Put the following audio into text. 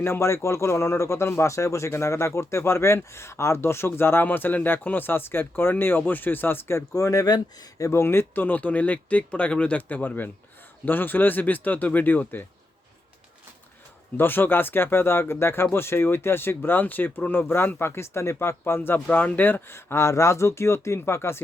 নাম্বারে কল করে অনলাইন কথা বাসায় বসে কেনাকাটা করতে পারবেন। আর দর্শক, যারা আমার চ্যানেলটা এখনও সাবস্ক্রাইব করেননি, অবশ্যই সাবস্ক্রাইব করে নেবেন এবং নিত্য নতুন ইলেকট্রিক প্রোডাক্টগুলো দেখতে পারবেন। দর্শক, চলে এসেছি বিস্তারিত ভিডিওতে। দর্শক, আজকে আপনাদের দেখাবো সেই ঐতিহাসিক ব্র্যান্ড, সেই পুরনো ব্র্যান্ড পাকিস্তানি পাক পাঞ্জাব ব্র্যান্ডের আর রাজকীয় তিন পাকা।